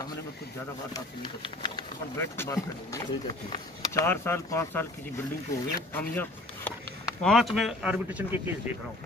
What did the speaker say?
सामने मैं कुछ ज़्यादा बात आपसे नहीं कर सकता, अपन बैठ के बात करेंगे। ठीक है, ठीक। 4 साल 5 साल किसी बिल्डिंग को हो गए, हम यहाँ 5 में आर्बिट्रेशन के केस देख रहा हूँ।